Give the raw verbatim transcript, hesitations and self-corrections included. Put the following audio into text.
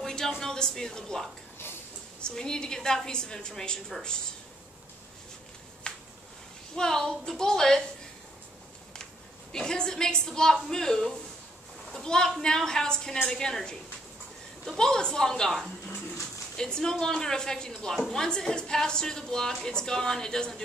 We don't know the speed of the block. So we need to get that piece of information first. Well, the bullet, because it makes the block move, the block now has kinetic energy. The bullet's long gone. It's no longer affecting the block. Once it has passed through the block, it's gone. It doesn't do